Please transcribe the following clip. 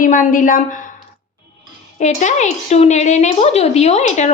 পরিমাণ দিলাম। এটা একটু নেড়ে নেব, যদিও এটার।